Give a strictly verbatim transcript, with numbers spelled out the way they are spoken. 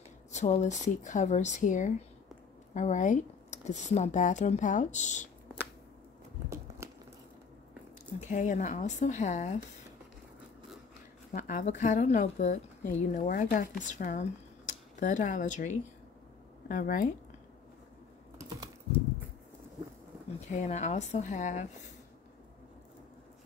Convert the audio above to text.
Toilet seat covers here. All right, this is my bathroom pouch. Okay, and I also have my avocado notebook, and you know where I got this from, the Dollar Tree. All right. Okay, and I also have